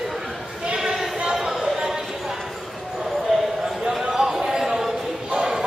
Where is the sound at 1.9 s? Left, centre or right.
Centre.